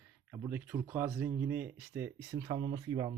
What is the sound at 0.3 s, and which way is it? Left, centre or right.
Speech, centre.